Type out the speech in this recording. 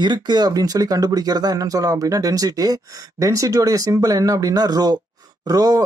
இருக்கு அப்படின்னு சொல்லி கண்டுபிடிக்கிறதா என்னன்னு சொல்லலாம் அப்படின்னா டென்சிட்டி. டென்சிட்டியோடைய சிம்பிள் என்ன அப்படின்னா ரோ. ரோ.